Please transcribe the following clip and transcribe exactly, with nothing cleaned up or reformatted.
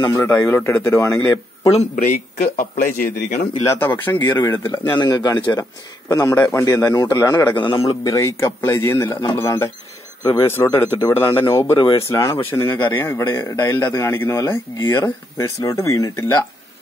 നമ്മൾ ഡ്രൈവിലോട്ട് എടുത്തിടുവാണെങ്കിൽ എപ്പോഴും break apply ചെയ്തിരിക്കണം, ഇല്ലാത്ത പക്ഷം ഗിയർ വീഴത്തില്ല. ഞാൻ നിങ്ങൾക്ക് കാണിച്ചു തരാം. ഇപ്പം നമ്മുടെ വണ്ടി എന്താ ന്യൂട്രലാണ് കിടക്കുന്നത്, നമ്മൾ ബ്രേക്ക് അപ്ലൈ ചെയ്യുന്നില്ല. നമ്മൾ ദാണ്ടെ റിവേഴ്സിലോട്ട് എടുത്തിട്ട് ഇവിടെ ദാണ്ടെ നോബ് റിവേഴ്സിലാണ്. പക്ഷെ നിങ്ങൾക്കറിയാം ഇവിടെ ഡയലിന്റെ അകത്ത് കാണിക്കുന്ന പോലെ ഗിയർ റിവേഴ്സിലോട്ട് വീണിട്ടില്ല.